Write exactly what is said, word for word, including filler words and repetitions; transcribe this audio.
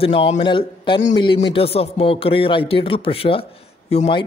The nominal ten millimeters of mercury right atrial pressure, you might